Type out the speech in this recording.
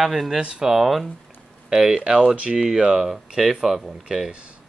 Have in this phone a LG K51 case.